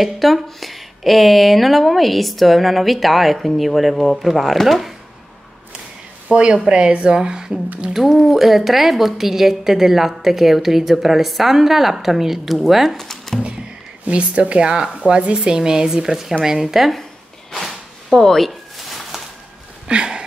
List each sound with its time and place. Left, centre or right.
0.0 s speech: centre
6.3 s speech: right
7.9 s a woman's voice: centre
12.9 s music: centre
14.0 s speech: right
15.5 s a woman's voice: centre
18.1 s speech: centre
19.1 s a sound: centre
19.9 s a sound: right